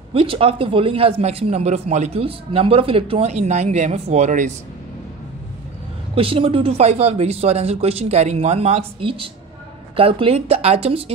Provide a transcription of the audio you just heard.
Which of the following has maximum number of molecules? Number of electron in 9 gram of water is. Question number 2 to 5 are very short answer question carrying 1 marks each. Calculate the atoms in